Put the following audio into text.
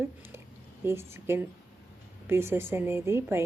ఈ chicken pieces అనేది పై.